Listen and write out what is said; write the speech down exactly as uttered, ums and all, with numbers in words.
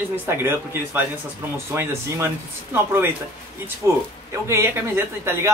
No Instagram, porque eles fazem essas promoções assim, mano, se tu não aproveita. E tipo, eu ganhei a camiseta, tá ligado?